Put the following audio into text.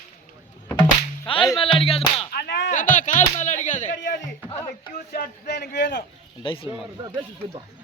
கால் மேல அடிக்காதப்பா. அண்ணா. ஏம்பா, கால் மேல அடிக்காத. தெரியாது, அந்த கியூ ஷாட் தான் எனக்கு வேணும். டைசில்.